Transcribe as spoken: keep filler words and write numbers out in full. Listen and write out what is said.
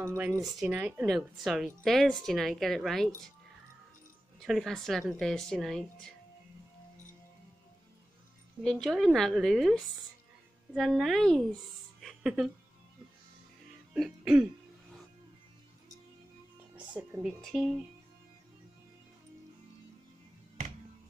On Wednesday night, no, sorry, Thursday night, get it right. twenty past eleven Thursday night. You enjoying that, Luce? Is that nice? A sip of me tea.